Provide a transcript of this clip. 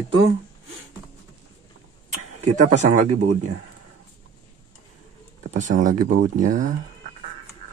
Itu kita pasang lagi bautnya. Kita pasang lagi bautnya.